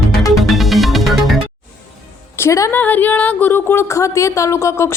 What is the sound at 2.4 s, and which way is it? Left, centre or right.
Speech, left.